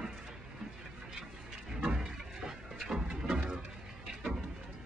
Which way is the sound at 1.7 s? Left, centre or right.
Right.